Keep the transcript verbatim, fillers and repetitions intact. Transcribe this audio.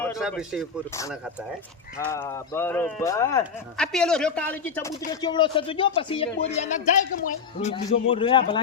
सब इसी ऊपर खाना खाता है। હા, બરોબર. આ પેલો રહ્યો કાળુજી ચબૂતરો ચેવડો છે, જોજો, પછી એક બોરી અનાજ જાય કે મોય. બીજો મોર રહ્યા ભલા.